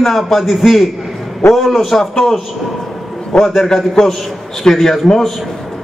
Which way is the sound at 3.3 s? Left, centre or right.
Centre.